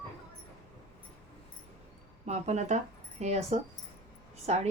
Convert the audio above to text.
मग आपण आता हे असं साडी.